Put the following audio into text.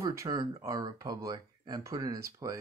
Overturned our republic and put in its place.